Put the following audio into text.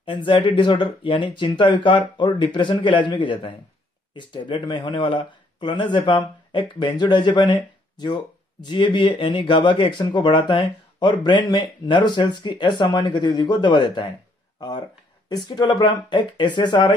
Anxiety disorder यानी चिंता विकार और डिप्रेशन के इलाज में किया जाता है। इस टेबलेट में होने वाला क्लोनाजेपाम एक बेंजोडाइजेपाइन है जो GABA यानी गाबा के एक्शन को बढ़ाता है और ब्रेन में नर्व सेल्स की असामान्य गतिविधि को दबा देता है। और एस्सिटालोप्राम एक SSRI।